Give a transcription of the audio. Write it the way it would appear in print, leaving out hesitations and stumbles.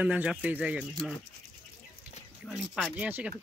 Não já fez aí, meu irmão. Uma limpadinha, chega.